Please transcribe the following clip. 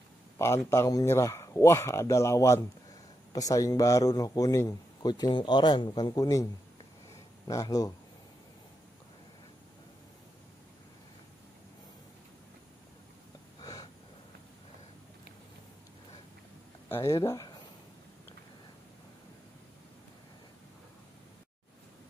Pantang menyerah. Wah, ada lawan. Pesaing baru noh, kuning. Kucing oren bukan kuning. Nah lo. Ayo dah.